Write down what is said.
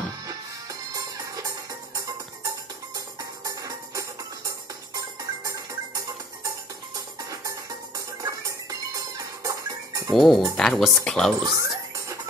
Oh, that was close.